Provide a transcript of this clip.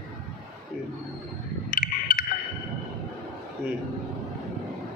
ம். ம்.